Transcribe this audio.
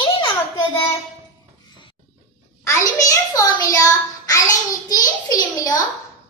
ഇനി നമുക്കിത് അലുമിനിയം ഫോമിലോ അല്ലെങ്കിൽ ക്ലീൻ ഫിലിമിലോ.